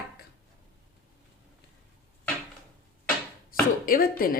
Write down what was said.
so ಇವತ್ತಿನ